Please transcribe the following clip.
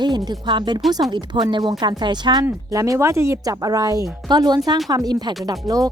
ให้เห็นถึงความเป็นผู้ทรงอิทธิพลในวงการแฟชั่น และไม่ว่าจะหยิบจับอะไร ก็ล้วนสร้างความ impact ระดับโลก